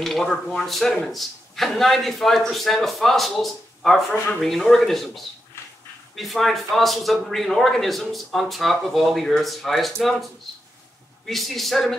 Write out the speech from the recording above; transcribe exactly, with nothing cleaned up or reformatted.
Waterborne sediments, and ninety-five percent of fossils are from marine organisms. We find fossils of marine organisms on top of all the Earth's highest mountains. We see sediment.